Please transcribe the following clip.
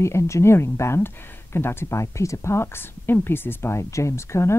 Engineering Band, conducted by Peter Parks, in pieces by James Curnow,